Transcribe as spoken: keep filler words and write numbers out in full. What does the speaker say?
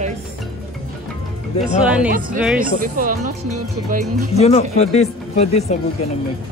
This one is very Before, I'm not new to buying. You know, for this, for this, I'm gonna make.